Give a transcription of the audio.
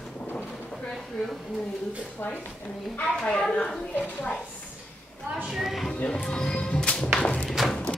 Thread through, and then you loop it twice, and then you tie a knot at the end. Twice. Washer. Yep.